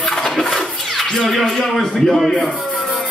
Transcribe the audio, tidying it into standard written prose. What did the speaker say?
Yo, yo, yo, it's the Yo, yo.